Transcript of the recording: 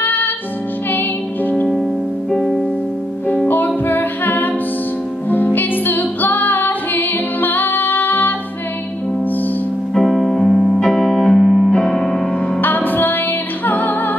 Has changed, or perhaps it's the blood in my veins. I'm flying high.